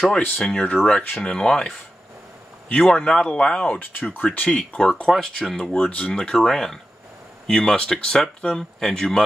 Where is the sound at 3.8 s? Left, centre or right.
Left.